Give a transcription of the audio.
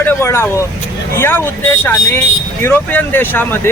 वळावं या उद्देशाने युरोपियन देशामध्ये.